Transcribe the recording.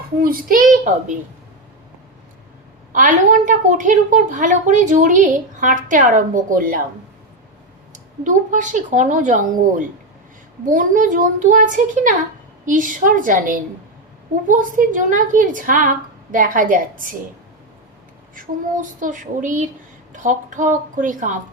খুঁজতেই হবে। আলোয়ানটা কোঠের উপর ভালো করে জড়িয়ে হাঁটতে আরম্ভ করলাম। দুপাশে ঘন জঙ্গল, বন্য জন্তু আছে কিনা ঈশ্বর জানেন। উপস্থিত জোনাকির ঝাঁক দেখা যাচ্ছে। সমস্ত শরীর ঠক ঠক করে কাঁপ।